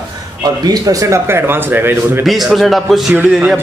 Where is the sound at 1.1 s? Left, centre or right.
Right.